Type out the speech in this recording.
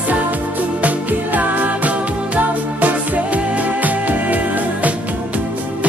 South to Key Largo, love for sale.